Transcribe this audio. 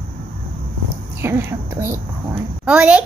حنحطه هيك هون. هون هيك.